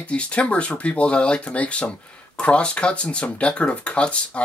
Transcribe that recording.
These timbers for people is I like to make some cross cuts and some decorative cuts.